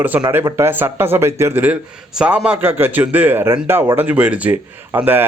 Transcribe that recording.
வருஷம் நடைபெற்ற சட்டசபை தேர்தலில் சமக கட்சி வந்து ரெண்டாக உடஞ்சி போயிடுச்சு. அந்த